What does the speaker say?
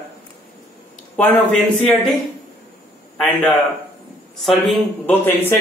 One of NCERT and solving both NCERT.